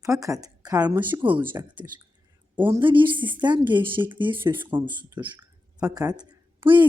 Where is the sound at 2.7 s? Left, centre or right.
Centre.